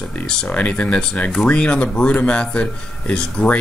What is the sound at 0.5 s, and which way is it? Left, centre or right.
Speech, left.